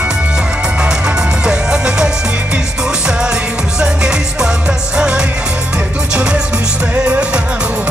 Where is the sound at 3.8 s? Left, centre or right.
Centre.